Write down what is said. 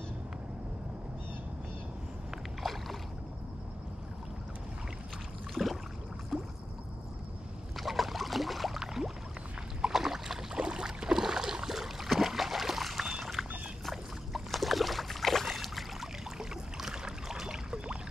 (no speech)